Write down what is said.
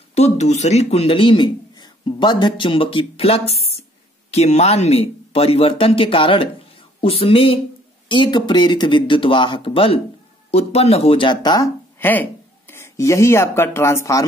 तो दूसरी कुंडली में बद्ध चुंबकीय फ्लक्स के मान में परिवर्तन के कारण उसमें एक प्रेरित विद्युत वाहक बल उत्पन्न हो जाता है। यही आपका ट्रांसफार्मर।